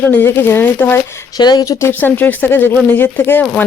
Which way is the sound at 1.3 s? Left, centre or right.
Left.